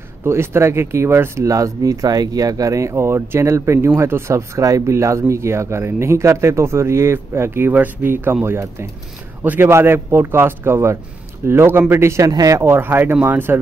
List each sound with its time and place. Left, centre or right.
0.2 s a man's voice: right
12.3 s speech: right
12.6 s a man's voice: right